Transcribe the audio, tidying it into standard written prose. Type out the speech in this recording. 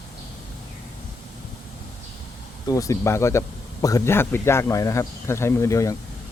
ตู้10 บาทก็จะเปิดยากปิดยากหน่อยนะครับ ถ้าใช้มือเดียวอย่าง